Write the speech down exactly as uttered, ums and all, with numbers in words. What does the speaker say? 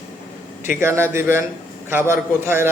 ঠিকানা দিবেন, খাবার কোথায়।